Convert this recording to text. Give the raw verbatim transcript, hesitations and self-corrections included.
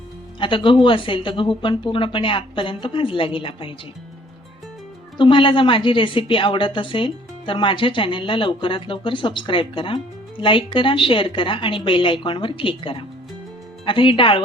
आता गहू असेल तर गहू पण पूर्णपणे आतपर्यंत भाजला गेला पाहिजे. तुम्हाला जर माझी रेसिपी आवडत असेल तर माझ्या चॅनेलला लवकरात लवकर सबस्क्राईब करा, लाईक करा, शेअर करा आणि बेल आयकॉनवर क्लिक करा. आता ही डाळ.